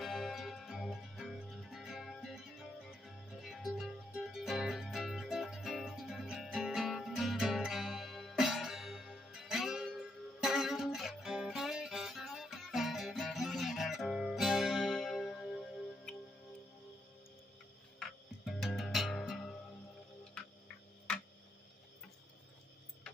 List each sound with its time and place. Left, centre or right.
0.0 s music: centre
17.9 s music: centre